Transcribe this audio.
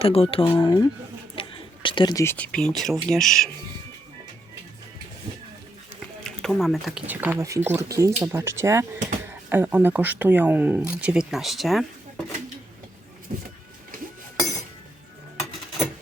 Tego to 45 również. Tu mamy takie ciekawe figurki, zobaczcie. One kosztują 19.